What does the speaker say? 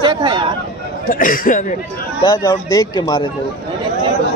है यार। टच और देख के मारे थे।